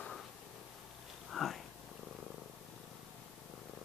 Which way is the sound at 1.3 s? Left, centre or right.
Centre.